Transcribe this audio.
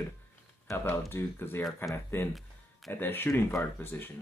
Help out Duke because they are kind of thin at that shooting guard position.